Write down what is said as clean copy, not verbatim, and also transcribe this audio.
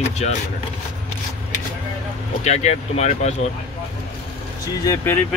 3-4 minute. और क्या क्या है तुम्हारे पास और चीज़ है? पेरी।